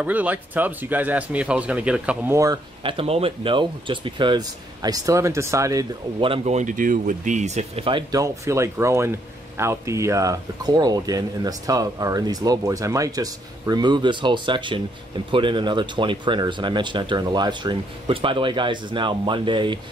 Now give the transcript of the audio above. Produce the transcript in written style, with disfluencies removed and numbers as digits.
I really like the tubs. You guys asked me if I was going to get a couple more. At the moment, no, just because I still haven't decided what I'm going to do with these. If I don't feel like growing out the coral again in this tub or in these lowboys, I might just remove this whole section and put in another 20 printers. And I mentioned that during the live stream, which, by the way, guys, is now Monday.